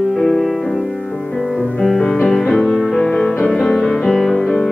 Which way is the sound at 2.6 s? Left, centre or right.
Centre.